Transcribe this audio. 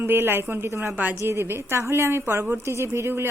bell আইকনটি তোমরা বাজিয়ে দেবে, তাহলে আমি পরবর্তী যে ভিডিওগুলি